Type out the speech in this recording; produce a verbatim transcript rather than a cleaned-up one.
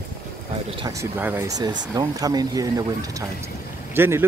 By the taxi driver, he says, don't come in here in the winter time. Jenny, look.